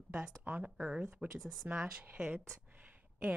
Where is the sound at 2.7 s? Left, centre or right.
Right.